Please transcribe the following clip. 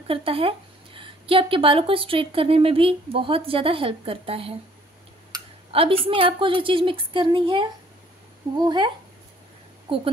करता है कि आपके बालों को स्ट्रेट करने में भी बहुत ज़्यादा हेल्प करता है। अब इसमें आपको जो चीज़ मिक्स करनी है वो है कोकोनट।